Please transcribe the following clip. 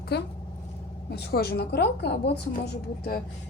Схоже на коралки, або це може бути.